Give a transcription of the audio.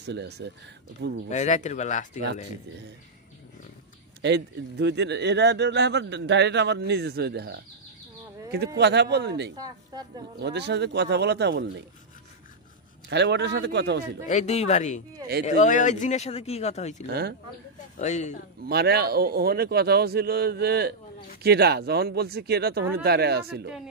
চলে আসে পূর্ব রাতের বেলা আসতে গেলে। এই দুই দিন এরা আবার ডাইরেক্ট আমার নিজে চলে দেখা, কিন্তু কথা বলে নেই ওদের সাথে, কথা বলা তা বল নেই, খালি ওদের সাথে কথা হচ্ছিল। এই দুইবারই ওই জিনের সাথে কি কথা হয়েছিল? হ্যাঁ, ওই মানে ওখানে কথা হচ্ছিল যে কেডা, যখন বলছি কেডা তখন দাঁড়িয়ে আসছিল।